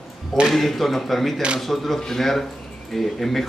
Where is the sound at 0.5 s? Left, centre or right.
Centre.